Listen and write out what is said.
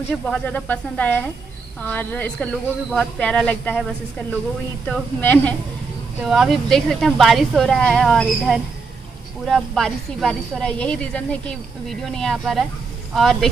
मुझे बहुत ज़्यादा पसंद आया है और इसका लोगो भी बहुत प्यारा लगता है, बस इसका लोगो ही तो मेन है। तो अभी देख सकते हैं बारिश हो रहा है और इधर पूरा बारिश ही बारिश हो रहा है। यही रीज़न है कि वीडियो नहीं आ पा रहा है। और देख।